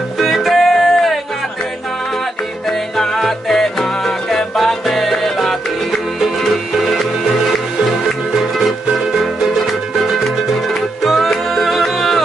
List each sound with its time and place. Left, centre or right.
0.2 s music: centre
3.0 s music: centre
8.4 s music: centre
11.5 s music: centre